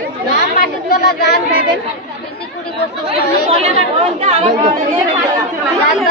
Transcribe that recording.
মাটির তলা যান।